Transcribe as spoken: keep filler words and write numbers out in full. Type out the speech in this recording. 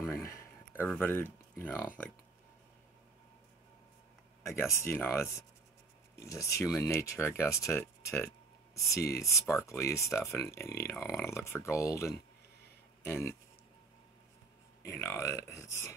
I mean, everybody, you know, like, I guess, you know, it's just human nature, I guess, to, to see sparkly stuff and, and you know, I wanna look for gold and, and, you know, it's,